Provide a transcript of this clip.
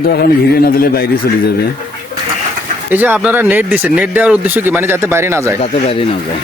তো এখন ঘিরে না দিলে বাইরে চলে যাবে। এই যে আপনারা নেট দিচ্ছেন, নেট দেওয়ার উদ্দেশ্য কি, মানে যাতে বাইরে না যায়? যাতে বাইরে না যায়।